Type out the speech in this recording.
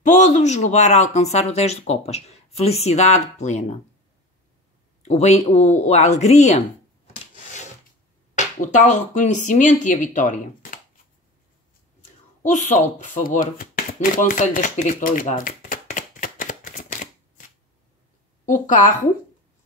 Pode-vos levar a alcançar o 10 de copas. Felicidade plena. A alegria, o tal reconhecimento e a vitória. O sol, por favor, no Conselho da Espiritualidade. O carro.